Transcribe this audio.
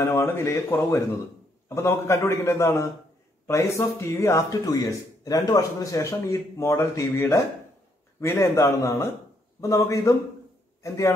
വിലയിൽ കുറവ് വരുന്നത്. അപ്പൊ നമുക്ക് കണ്ടുപിടിക്കേണ്ടത് എന്താണ്? Price of TV after 2 years. 2 വർഷത്തിന് ശേഷം ഈ മോഡൽ ടിവിയുടെ വില എന്താണെന്നാണ്. അപ്പൊ നമുക്ക് ഇതും എന്ത് ചെയ്യണം?